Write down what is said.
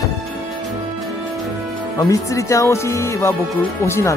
みつりちゃん推しは僕推しなん。